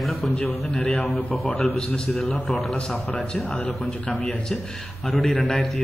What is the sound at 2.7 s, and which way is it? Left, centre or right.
Speech, centre.